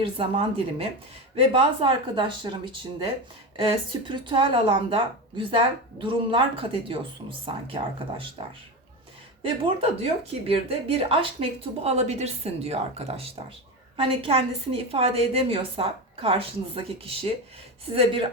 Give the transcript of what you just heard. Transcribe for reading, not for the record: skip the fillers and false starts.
Zaman dilimi ve bazı arkadaşlarım için de spiritüel alanda güzel durumlar kat ediyorsunuz sanki arkadaşlar. Ve burada diyor ki bir de bir aşk mektubu alabilirsin diyor arkadaşlar. Hani kendisini ifade edemiyorsa karşınızdaki kişi size bir